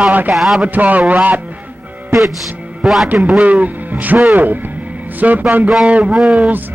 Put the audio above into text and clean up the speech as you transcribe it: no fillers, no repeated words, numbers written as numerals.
Like an avatar rat, bitch, black and blue, drool. Cirith Ungol rules.